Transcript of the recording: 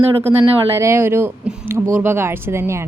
കൊടുക്കുന്നത് തന്നെ വളരെ ഒരു അപൂർവ കാഴ്ച തന്നെയാണ്.